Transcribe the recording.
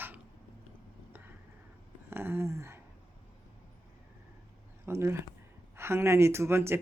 오늘 항란이 두 번째.